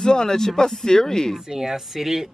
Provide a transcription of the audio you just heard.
Zona, é tipo a Siri. Sim, é a Siri.